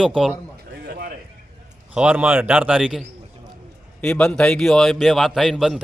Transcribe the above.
Call સવારમાં 18 તારીખે એ બંધ થઈ ગયો. બે વાત થઈને બંધ.